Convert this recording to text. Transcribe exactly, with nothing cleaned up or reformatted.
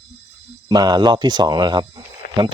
มารอบที่สองแล้วครับ น้ำตก